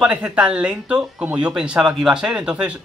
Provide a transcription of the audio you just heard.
Parece tan lento como yo pensaba que iba a ser, entonces.